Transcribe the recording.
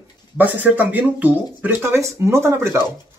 Vas a hacer también un tubo, pero esta vez no tan apretado.